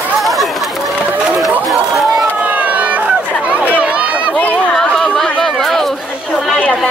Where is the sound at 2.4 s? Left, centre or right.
Centre.